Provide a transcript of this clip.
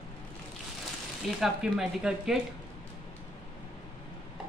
एक आपकी medical kit.